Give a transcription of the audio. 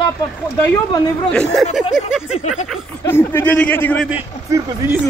Подход. Да ёбаный в рот. Циркус, иди.